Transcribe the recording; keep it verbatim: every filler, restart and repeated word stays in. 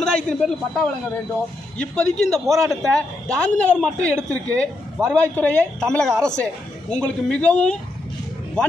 சமுதாயத்தின் பேரில் பட்டா வழங்க வேண்டும். இப்போதைக்கு இந்த போராட்டத்தை காந்தி நகர் மட்டும் எடுத்திருக்கு. வருவாய்த்துறையே, தமிழக அரசு, உங்களுக்கு மிகவும்.